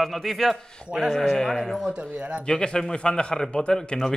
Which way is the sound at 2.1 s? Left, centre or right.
Right.